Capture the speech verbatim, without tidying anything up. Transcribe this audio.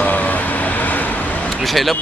مش هيلبوا.